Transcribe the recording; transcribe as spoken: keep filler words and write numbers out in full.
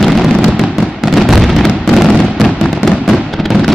(no speech)